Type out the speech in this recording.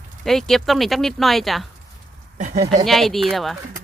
เอ้ยเก็บตรงนี้จักนิดหน่อยจ้ะ อันใหญ่ดีแล้ววะ